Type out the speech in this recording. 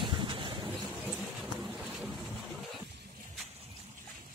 (no speech)